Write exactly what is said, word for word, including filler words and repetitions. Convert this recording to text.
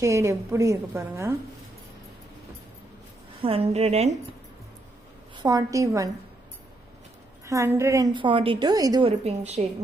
Shade எப்படி இருக்கு பாருங்க. Hundred and forty one, hundred and forty two. இது ஒரு பிங்க் ஷேட்.